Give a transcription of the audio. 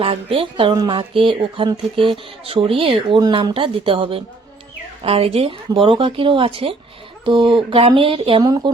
লাগবে, কারণ মাকে ওখান থেকে সরিয়ে ওর নামটা দিতে হবে। আর এই যে বড় কাকিরও আছে। তো গ্রামের এমন।